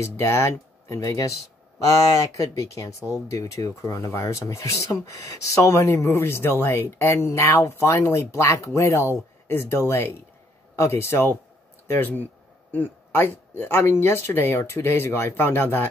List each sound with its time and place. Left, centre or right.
0.0 s speech: left